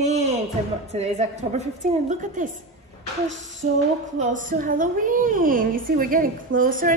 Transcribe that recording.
Today's October 15th, and look at this. We're so close to Halloween. You see, we're getting closer.